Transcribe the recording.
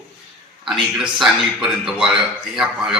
आणि इकडे सांगलीपर्यंत ह्या भागा.